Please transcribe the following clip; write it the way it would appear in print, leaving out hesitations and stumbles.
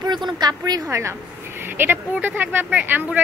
কোনো কাপড়ই হয় না। এটা পুরোটা থাকবে আপনার এমব্রয়ডারি।